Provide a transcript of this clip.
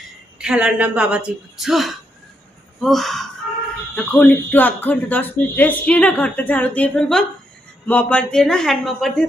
ঠেলার নাম বাবাজি, বুঝছো? ও এখন একটু আধ ঘন্টা 10 মিনিট রেস্ট নিয়ে না ঘরটা ঝাড়ু দিয়ে ফেলবো, মপার দিয়ে না, হ্যান্ড মপার দিয়ে।